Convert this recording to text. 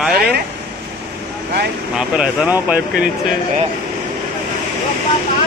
काय रे? वहाँ पे रहता ना वो पाइप के नीचे।